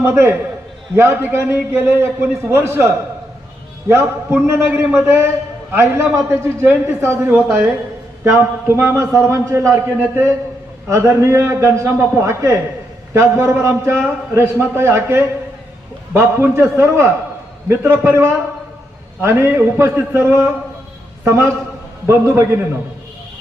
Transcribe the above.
मध्ये या ठिकाणी गेले 19 वर्ष या पुण्यनगरीमध्ये अहिल्या मातेची जयंती साजरी होत आहे. त्या तुम्हा सर्वांचे लाडके नेते आदरणीय घनश्याम बापू हाके, त्याचबरोबर आमच्या रेश्माताई हाके, बापूंचे सर्व मित्रपरिवार आणि उपस्थित सर्व समाज बंधू भगिनींनो.